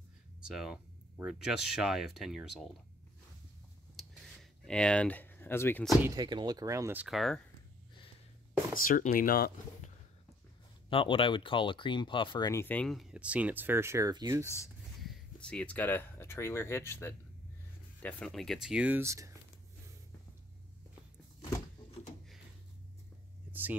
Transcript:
So we're just shy of 10 years old. And as we can see, taking a look around this car, it's certainly not what I would call a cream puff or anything. It's seen its fair share of use. You can see it's got a trailer hitch that definitely gets used. It's seen